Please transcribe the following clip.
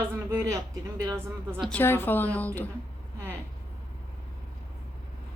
Birazını böyle yap dedim. Birazını da zaten 2 ay falan kalıpta yap oldu. dedim. He.